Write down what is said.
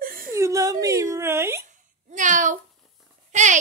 You love me, right? No. Hey.